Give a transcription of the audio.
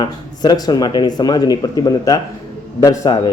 સંરક્ષણ માટેની સમાજની પ્રતિબદ્ધતા દર્શાવે.